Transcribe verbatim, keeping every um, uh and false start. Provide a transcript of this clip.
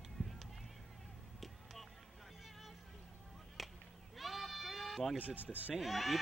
As long as it's the same.